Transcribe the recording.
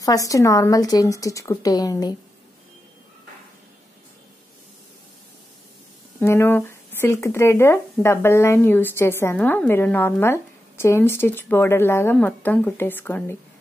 First normal chain stitch కుట్టేయండి. నేను silk thread double line use చేశాను. మీరు normal chain stitch border లాగా మొత్తం కుట్టేసుకోండి.